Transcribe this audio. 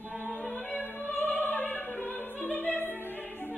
Ora mi fai il pranzo da te stessa.